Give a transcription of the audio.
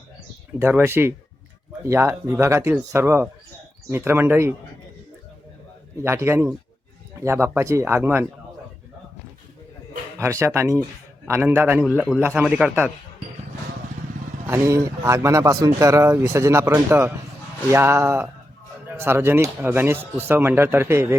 दरवर्षी या विभागातील सर्व मित्रमंडळी या ठिकाणी या बाप्पाचे आगमन हर्षात आणि आनंदात आणि उल्हासामध्ये करतात आणि आगमनापासून तर विसर्जनापर्यंत या सार्वजनिक गणेश उत्सव मंडळतर्फे.